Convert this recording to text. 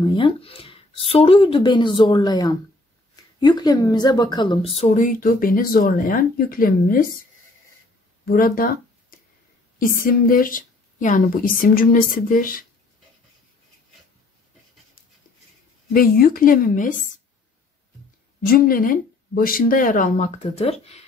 Soruydu beni zorlayan. Yüklemimize bakalım. Soruydu beni zorlayan yüklemimiz burada isimdir. Yani bu isim cümlesidir. Ve yüklemimiz cümlenin başında yer almaktadır.